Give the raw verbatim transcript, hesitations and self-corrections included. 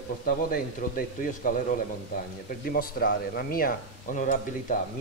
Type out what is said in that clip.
Portavo dentro, ho detto: io scalerò le montagne per dimostrare la mia onorabilità.